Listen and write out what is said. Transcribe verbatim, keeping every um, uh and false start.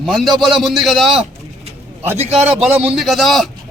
మందబలం ఉంది కదా, అధికార బలం ఉంది కదా.